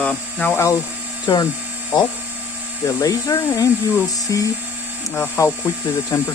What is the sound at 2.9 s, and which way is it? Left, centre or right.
Speech, left.